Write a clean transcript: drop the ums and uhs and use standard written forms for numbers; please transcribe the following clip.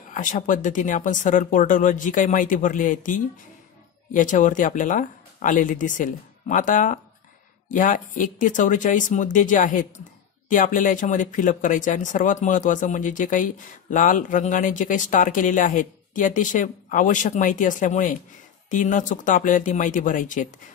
अशा पद्धतीने आपण सरळ पोर्टलवर जी काही माहिती भरली आहे ती याच्यावरती आपल्याला आलेली दिसेल. मग आता ह्या 1 ते 44 मुद्दे जे आहेत ते आपल्याला याच्यामध्ये फिलअप करायचे आणि सर्वात महत्त्वाचं म्हणजे जे काही लाल रंगाने जे काही स्टार केलेले आहेत ती अतिशय आवश्यक माहिती असल्यामुळे ती न चुकता आपल्याला ती माहिती भरायची आहे.